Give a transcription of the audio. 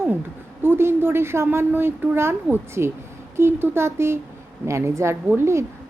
দুদিন ধরে সামান্য একটু রান হচ্ছে, কিন্তু তাতে। ম্যানেজার বললেন,